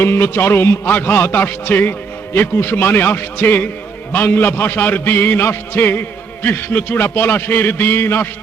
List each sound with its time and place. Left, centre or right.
0.0 s a man's voice: left